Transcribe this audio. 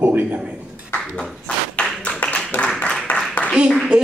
Públicamente. Y